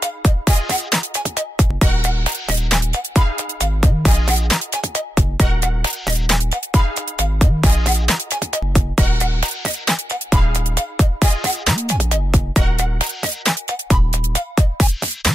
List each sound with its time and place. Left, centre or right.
0.2 s music: centre